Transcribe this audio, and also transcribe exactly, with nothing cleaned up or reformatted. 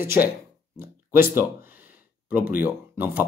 Cioè, questo proprio non fa.